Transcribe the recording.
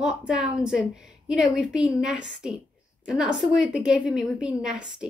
Lockdowns and, you know, we've been nesting. And that's the word they're giving me. We've been nesting.